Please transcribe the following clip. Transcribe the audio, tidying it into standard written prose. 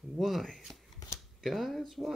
Why? Guys, why?